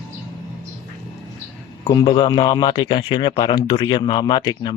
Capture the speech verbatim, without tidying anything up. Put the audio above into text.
Kumbaga mga kamatik, ang shell niya parang durian mga kamatik na.